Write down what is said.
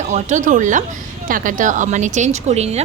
Auto ধরলাম, টাকাটা মানে চেঞ্জ করে নিলাম।